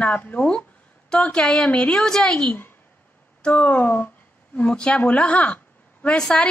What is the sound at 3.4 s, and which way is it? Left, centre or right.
A woman's voice, left.